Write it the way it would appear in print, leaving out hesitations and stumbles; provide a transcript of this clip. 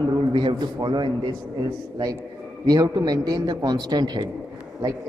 Rule we have to follow in this is like we have to maintain the constant head. Like